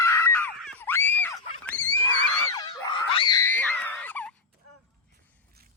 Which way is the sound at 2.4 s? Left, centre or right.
Centre.